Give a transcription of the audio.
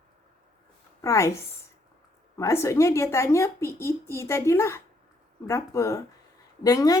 Price. Maksudnya dia tanya PET tadilah. Berapa? Dengan